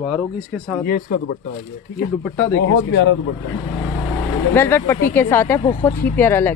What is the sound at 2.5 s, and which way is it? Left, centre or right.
Speech, left.